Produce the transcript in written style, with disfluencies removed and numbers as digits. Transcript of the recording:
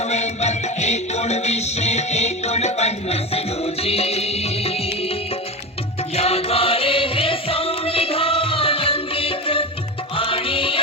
November 1949 रोजी. याद्वारे हे संविधान अंगीकृत आणि.